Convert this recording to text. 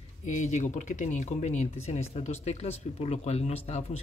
Llegó porque tenía inconvenientes en estas dos teclas, por lo cual no estaba funcionando.